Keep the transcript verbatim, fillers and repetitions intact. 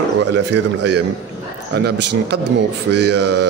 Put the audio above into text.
ولا في هذه الأيام. أنا باش نقدموا في.